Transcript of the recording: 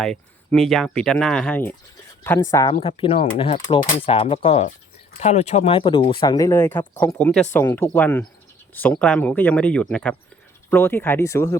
มียางปิดด้านหน้าให้1,300ครับพี่น้องนะฮะโปร1,300แล้วก็ถ้าเราชอบไม้ประดู่สั่งได้เลยครับ ของผมจะส่งทุกวัน สงกรานต์ผมก็ยังไม่ได้หยุดนะครับ โปรที่ขายดีสุดก็คือ